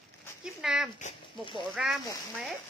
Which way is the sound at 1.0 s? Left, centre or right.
Left.